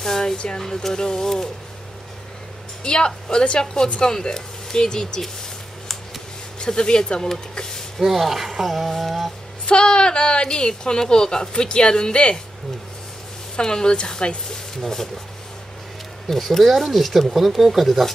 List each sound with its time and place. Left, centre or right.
0.0 s a sound: centre
0.6 s speech: centre
2.8 s speech: left
6.6 s speech: left
8.0 s speech: centre
9.7 s speech: left
13.6 s speech: centre
16.3 s speech: centre